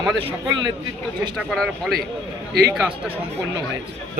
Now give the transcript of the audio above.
আমাদের সকল নেতৃত্ব চেষ্টা করার ফলে এই কাজটা সম্পন্ন হয়েছে।